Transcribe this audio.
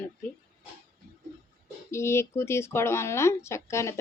నొప్పి. ఈ ఎక్కువ తీసుకోవడం వల్ల చక్కగా నిద్ర.